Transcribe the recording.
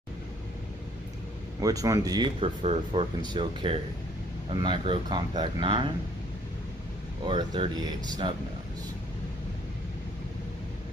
Which one do you prefer for concealed carry? A micro compact 9 or a 38 snub nose?